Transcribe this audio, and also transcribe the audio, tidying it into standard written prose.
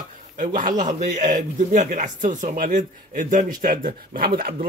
Waxaa la hadlay guddoomiyaha ganacsatada Soomaaliyeed ee Darmstadt, Maxamed Cabdulla.